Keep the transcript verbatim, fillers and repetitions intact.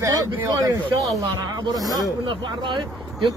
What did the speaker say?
بثمانية ان شاء الله راح اعبر هناك ونرفع الراية.